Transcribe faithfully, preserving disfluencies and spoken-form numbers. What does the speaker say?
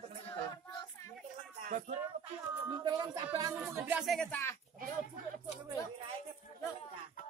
Munteleng cah bangun ndase ke cah.